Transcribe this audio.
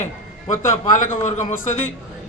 కొత్త పాలక వర్గం వస్తుంది.